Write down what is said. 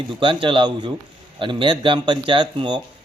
દુકાન ચલાવું છું અને મેં જ ગ્રામ પંચાયતમાં.